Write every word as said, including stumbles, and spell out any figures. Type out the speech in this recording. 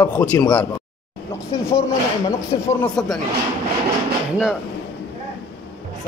خوتي المغاربة. نقص الفرن نعيمه، نقص الفرن صدعني هنا.